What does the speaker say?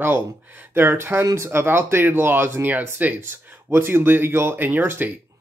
Home. There are tons of outdated laws in the United States. What's illegal in your state?